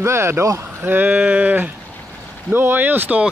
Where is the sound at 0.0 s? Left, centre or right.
Right.